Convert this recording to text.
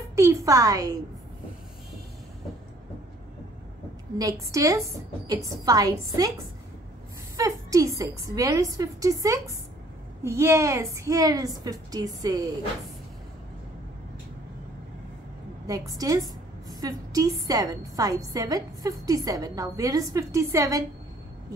55. Next is, it's 5, 6, 56. Where is 56? Yes, here is 56. Next is 57. 5, 7, 57. Now where is 57?